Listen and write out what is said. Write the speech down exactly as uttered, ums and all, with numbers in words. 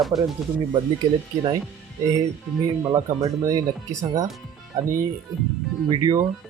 आतापर्यंत तुम्ही बदली केलेत की नाही हे तुम्ही मला कमेंटमध्ये नक्की सांगा आणि व्हिडिओ.